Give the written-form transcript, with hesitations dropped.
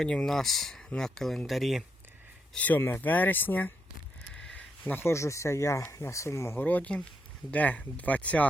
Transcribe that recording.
Сьогодні в нас на календарі 7 вересня. Знаходжуся я на своєму городі, де 20.